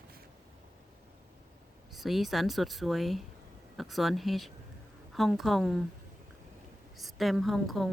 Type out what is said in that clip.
สีสันสดสวย อักษร H ฮ่องกง สแตมป์ฮ่องกง